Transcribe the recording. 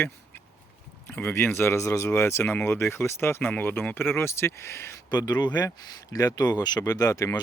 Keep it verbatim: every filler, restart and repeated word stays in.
Він зараз розвивається на молодих листах, на молодому прирості. По-друге, для того, щоб дати можливість